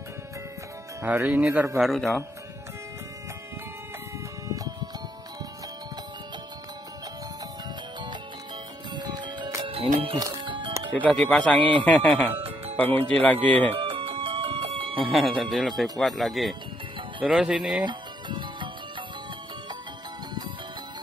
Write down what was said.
Hari ini terbaru, cow. Ini sudah dipasangi pengunci lagi. Jadi lebih kuat lagi. Terus ini.